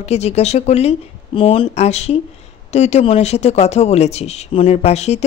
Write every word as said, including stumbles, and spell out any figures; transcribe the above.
জিজ্ঞাসা করলি, মন আসি? তুই তো মনের সাথে কথা বলেছিস, মনের পাশেই তো।